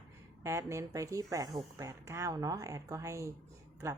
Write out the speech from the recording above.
แอดเน้นไปที่ 8689 เนาะแอดก็ให้กลับ